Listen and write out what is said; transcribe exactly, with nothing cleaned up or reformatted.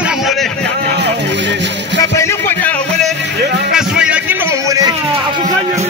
Wele ka Bayini Koja wele ka Sumayila Gindo wele. A ko k'a ɲɛ.